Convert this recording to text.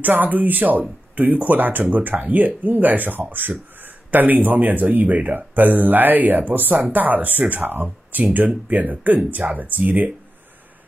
扎堆效应对于扩大整个产业应该是好事，但另一方面则意味着本来也不算大的市场竞争变得更加的激烈。